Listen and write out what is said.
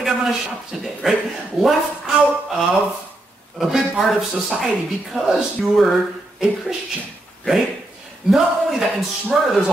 I'm going to shop today, right? Left out of a big part of society because you were a Christian, right? Not only that, in Smyrna, there's a